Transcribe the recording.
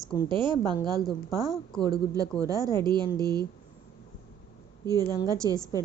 చేసుకుంటే బంగాళదుంప కోడిగుడ్ల కూర రెడీ అండి. ఈ విధంగా చేసి.